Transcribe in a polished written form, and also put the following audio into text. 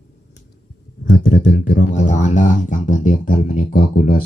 Hadratul Kiram wa ta'ala ingkang pundi wekdal menika kula.